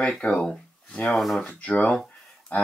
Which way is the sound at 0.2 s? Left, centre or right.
Left.